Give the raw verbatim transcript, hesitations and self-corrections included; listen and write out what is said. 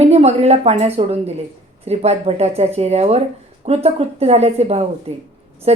स्वामींनी मगरीला पाण्यात सोडून दिले. श्रीपाद भटाच्या चेहऱ्यावर कृतकृत्य झाल्याचे भाव होते.